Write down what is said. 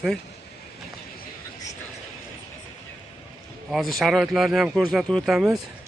Hozir sharoitlarni ham ko'rsatib o'tamiz.